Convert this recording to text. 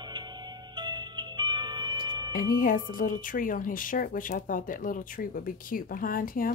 And he has the little tree on his shirt, which I thought that little tree would be cute behind him.